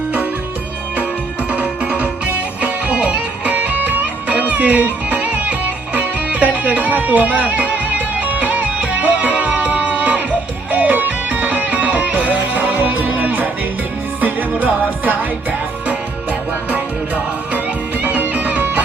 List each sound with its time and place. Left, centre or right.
1.5 s music: right
18.0 s music: right